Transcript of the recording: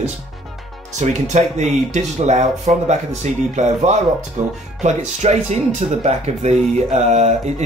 So we can take the digital out from the back of the CD player via optical, plug it straight into the back of the